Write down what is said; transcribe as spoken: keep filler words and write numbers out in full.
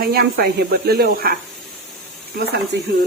ยายามใส่ให้เบิดเร็วๆค่ะ มาสั่นสิหืน